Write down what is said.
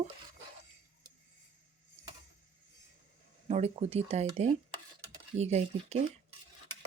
ನೋಡಿ, ಕುದೀತಾ ಇದೆ. ಈಗ ಇದಕ್ಕೆ.